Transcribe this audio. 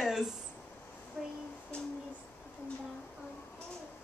Three fingers up and down on A.